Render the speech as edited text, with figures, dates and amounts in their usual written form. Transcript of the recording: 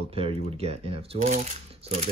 Pair you would get in F2All. So.